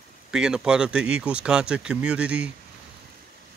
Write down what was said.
Being a part of the Eagles content community.